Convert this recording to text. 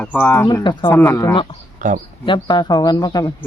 ค่อ มันก็เข้ากันตัวเนาะ ครับ จับปลาเข้ากันบ่ครับ